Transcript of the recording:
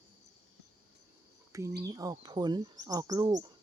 ปีนี้ออกผลออกลูก